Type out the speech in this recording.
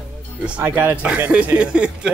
I gotta take it too.